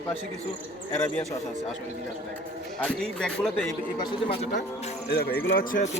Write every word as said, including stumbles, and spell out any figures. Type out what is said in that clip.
পাশে কিছু অ্যারাবিয়ান শসা আছে, আসলে এদিকে আসলে। আর এই ব্যাগগুলোতে এই- এই পাশে যে মাচাটা, এই দেখো, এগুলো হচ্ছে।